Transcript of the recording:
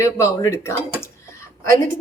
Bowl എടുക്കാം. എന്നിട്ട്.